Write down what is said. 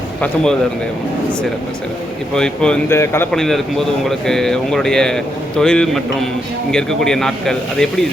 19ல இருந்தே. சிறப்பு சிறப்பு. இப்போ இந்த களப்பணியில் இருக்கும்போது உங்களுக்கு உங்களுடைய தொழில் மற்றும் இங்கே இருக்கக்கூடிய நாட்கள் அது எப்படி?